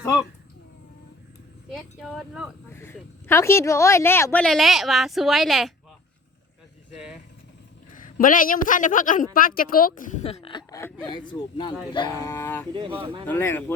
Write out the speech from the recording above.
เฮ็ดโจรโลด เฮาคิดว่าโอ้ยแล้วเบิดแล้วแหละว่าสวยแหละ บ่แล้วยังบ่ทันได้พากันปักจะกุก ไอ้สูบน้ำจะมา ตอนแรกอะ